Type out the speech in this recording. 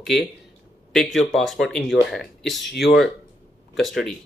Okay, take your passport in your hand. It's your custody.